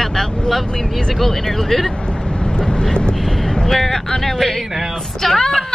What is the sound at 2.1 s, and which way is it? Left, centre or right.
Vehicle, left.